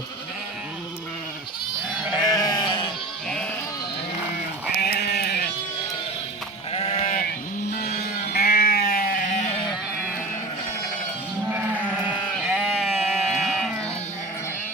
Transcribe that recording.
(no speech)